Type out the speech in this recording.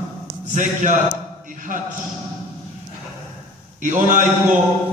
zekijat i hadž. I onaj ko